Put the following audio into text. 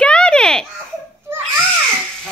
Got it!